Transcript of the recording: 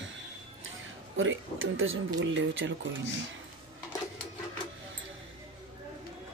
और तुम तो इसमें बोल रहे हो, चलो कोई नहीं।